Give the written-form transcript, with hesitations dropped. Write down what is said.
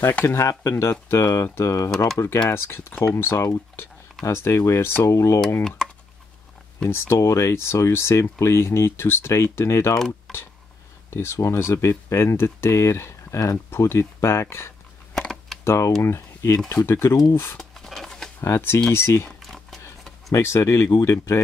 That can happen that the rubber gasket comes out as they were so long in storage, so you simply need to straighten it out. This one is a bit bended there, and put it back down into the groove. That's easy. Makes a really good impression.